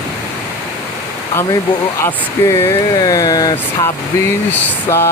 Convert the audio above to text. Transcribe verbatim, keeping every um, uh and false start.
আমি আজকে ছাব্বিশ।